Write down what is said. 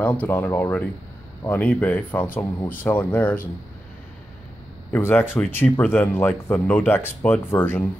Mounted on it already on eBay. Found someone who was selling theirs, and it was actually cheaper than like the Nodax Spud version.